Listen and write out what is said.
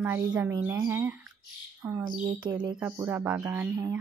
हमारी ज़मीनें हैं और ये केले का पूरा बागान है।